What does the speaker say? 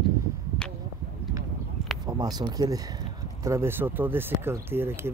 Formação que ele atravessou todo esse canteiro aqui.